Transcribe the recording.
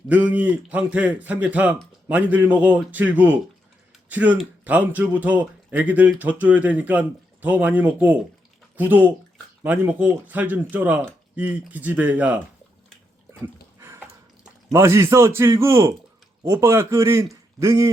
능이 황태 삼계탕 많이들 먹어 칠구. 실은 다음 주부터 애기들 젖 줘야 되니까 더 많이 먹고 구도 많이 먹고 살 좀 쪄라 이 기집애야. 맛있어 칠구. 오빠가 끓인 능이.